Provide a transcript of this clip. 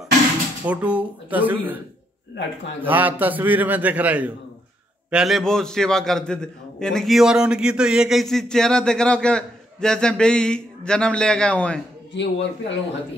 Photo तस्वीर, हाँ तस्वीर में दिख रहा है जो पहले वो सेवा करते थे। इनकी और उनकी तो एक ऐसी चेहरा दिख रहा हो कि जैसे बे जन्म ले गए हुए हैं। ये और पहले।